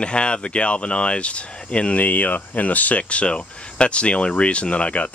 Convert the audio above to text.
Have the galvanized in the 6, so that's the only reason that I got.